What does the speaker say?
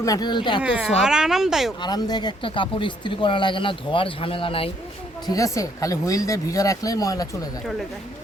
ম্যাটেরিয়ালটা এত সফট আর আরামদায়ক। আরামদায়ক একটা কাপড়, ইস্ত্রি করা লাগে না, ধোয়ার ঝামেলা নাই, ঠিক আছে? খালি হুইল দিয়ে ভিজে রাখলেই ময়লা চলে যায়। চলে যায়।